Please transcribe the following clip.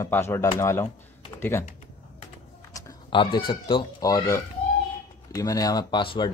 Password डालने वाला हूँ, ठीक है, आप देख सकते हो। और ये मैंने यहाँ पासवर्ड।